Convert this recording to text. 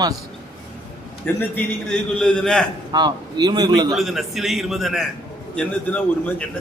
ஜன்னத்தீனிங்கிறது எதுக்குள்ளதுதானே? இருமைக்குள்ளது. நசிலையும் இருமை தானே. ஜன்னத்துனா உரிமை.